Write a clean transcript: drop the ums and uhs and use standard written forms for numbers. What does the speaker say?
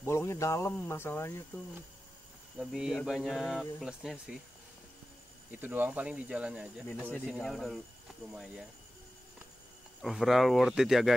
Bolongnya dalam masalahnya tuh. Lebih banyak plusnya sih. Itu doang paling di jalannya aja. Minusnya di jalan. Udah lumayan. Overall worth it ya guys.